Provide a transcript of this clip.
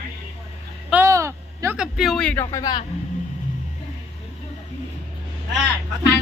เออ เดี๋ยวกับปิวอีกดอกไปบ้า ได้เขาถ่าย